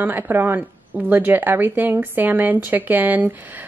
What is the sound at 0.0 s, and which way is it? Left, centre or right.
A woman's voice, right.